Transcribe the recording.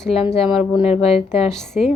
ছিলাম যে আমার বোনের বাড়িতে আসছি।